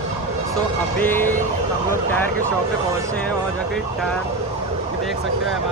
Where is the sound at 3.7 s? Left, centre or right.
Centre.